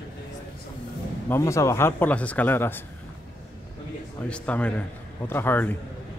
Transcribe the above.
Vamos a bajar por las escaleras. Ahí está, miren, otra Harley.